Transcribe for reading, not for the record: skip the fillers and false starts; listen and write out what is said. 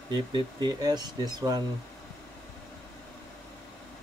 P50S, this one.